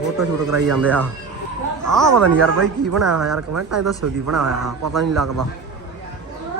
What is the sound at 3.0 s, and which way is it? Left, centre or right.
Speech, centre.